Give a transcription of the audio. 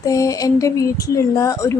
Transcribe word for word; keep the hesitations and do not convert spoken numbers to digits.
എന്റെ വീട്ടിലുള്ള ഒരു.